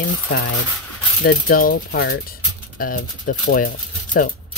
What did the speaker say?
Inside the dull part of the foil. So.